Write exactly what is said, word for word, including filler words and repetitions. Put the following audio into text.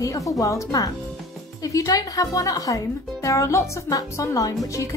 Of a world map. If you don't have one at home, there are lots of maps online which you can